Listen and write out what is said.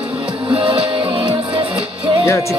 Yeah,